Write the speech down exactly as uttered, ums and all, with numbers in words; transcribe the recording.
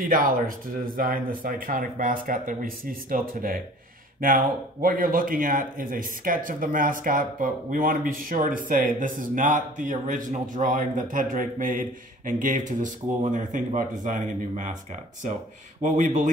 Dollars to design this iconic mascot that we see still today. Now, what you're looking at is a sketch of the mascot, but we want to be sure to say this is not the original drawing that Tedrake made and gave to the school when they were thinking about designing a new mascot. So what we believe